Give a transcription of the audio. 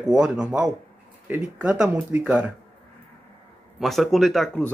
Ordem normal, ele canta muito de cara. Mas só quando ele tá cruzado.